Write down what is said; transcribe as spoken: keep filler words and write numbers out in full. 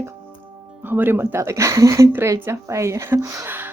Говорю метелик, крильця феї.